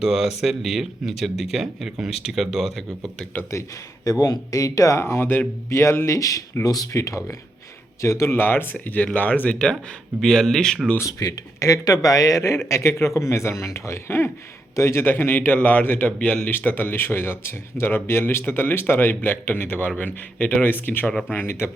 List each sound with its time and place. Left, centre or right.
0.0 s speech: centre
4.0 s speech: left
4.9 s speech: left
6.1 s speech: left
8.0 s speech: left
8.4 s speech: left; by 9.7 s centre
10.2 s speech: centre
11.0 s speech: left
12.6 s speech: left
16.1 s speech: centre
16.5 s speech: left
21.4 s speech: left